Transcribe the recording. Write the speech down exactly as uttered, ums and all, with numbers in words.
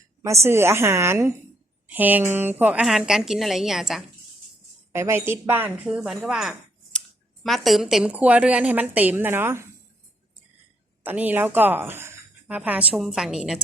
มาซื้ออาหาร แห้งพวกอาหารการกินอะไรอย่างเงี้ยจ้ะ ไปไว้ติดบ้านคือเหมือนกับว่า มาเติมเต็มครัวเรือนให้มันเต็มนะเนาะ ตอนนี้เราก็ มาพาชมฝั่งนี้นะ